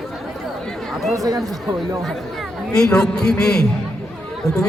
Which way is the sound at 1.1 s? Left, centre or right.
Right.